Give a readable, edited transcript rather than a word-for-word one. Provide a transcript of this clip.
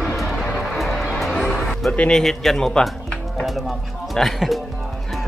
Ba't tinihit gun mo pa? Para lumapit.